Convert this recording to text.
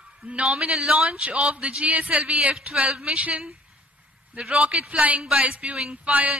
Nominal launch of the GSLV F-12 mission. The rocket flying by spewing fire.